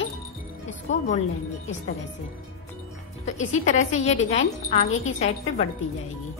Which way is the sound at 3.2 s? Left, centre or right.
Left.